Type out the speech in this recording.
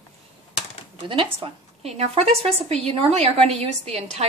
Do the next one. Okay, now for this recipe, you normally are going to use the entire